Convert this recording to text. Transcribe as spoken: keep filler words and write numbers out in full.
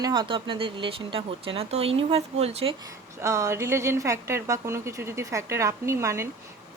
হয়তো আপনাদের রিলেশনটা হচ্ছে না। তো ইউনিভার্স বলছে, রিলিজন ফ্যাক্টর বা কোনো কিছু যদি ফ্যাক্টর আপনি মানেন।